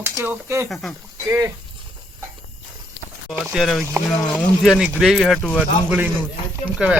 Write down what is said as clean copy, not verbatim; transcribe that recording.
Okay okay. તો અત્યારે ઊંધિયાની gravy હાટું આ ડુંગળીનું શું કહેવાય?